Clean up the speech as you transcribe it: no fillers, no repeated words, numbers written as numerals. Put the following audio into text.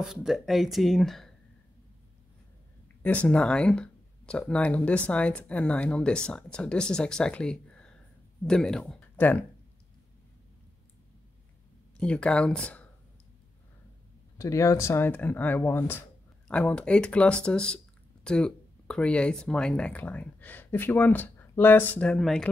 Of the 18 is 9. So 9 on this side and 9 on this side. So this is exactly the middle. Then you count to the outside, and I want 8 clusters to create my neckline. If you want less, then make